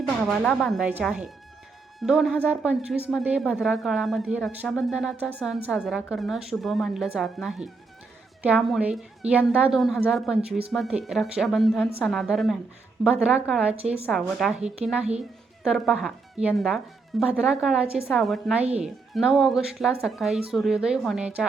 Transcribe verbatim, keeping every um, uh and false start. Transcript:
भावाला बांधायचे आहे. दोन हजार पंचवीसमध्ये भद्रा काळामध्ये रक्षाबंधनाचा सण साजरा करणं शुभ मानलं जात नाही. त्यामुळे यंदा दोन हजार पंचवीसमध्ये रक्षाबंधन सणादरम्यान भद्रा काळाचे सावट आहे की नाही तर पहा, यंदा भद्रा काळाचे सावट नाही आहे. नऊ ऑगस्टला सकाळी सूर्योदय होण्याच्या.